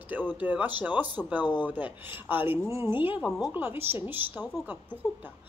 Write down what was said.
od vaše osobe ovdje, ali nije vam mogla više ništa ovoga puta.